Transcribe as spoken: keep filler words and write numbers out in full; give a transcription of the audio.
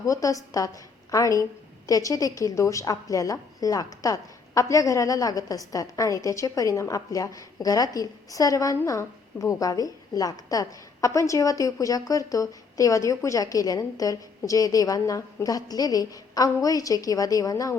होत असतात आणि त्याचे देखील दोष आपल्याला लागतात, आपल्या घराला लागत असतात आणि त्याचे परिणाम आपल्या घरातील सर्वांना भोगावे लागतात. आपण जेव्हा देवपूजा करतो तेव्हा देवपूजा केल्यानंतर जे देवांना घातलेले आंघोळीचे किंवा देवांना.